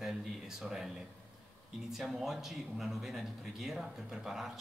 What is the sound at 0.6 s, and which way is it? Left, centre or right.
Speech, centre.